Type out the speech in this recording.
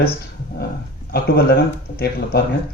Best. October 11 தேட்டரில் பாருங்கள்.